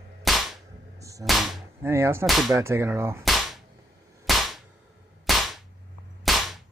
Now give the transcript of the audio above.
So anyhow, it's not too bad taking it off.